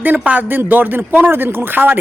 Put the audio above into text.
দিন, 5 দিন, 10 দিন, 15 দিন কোনো খাবারই।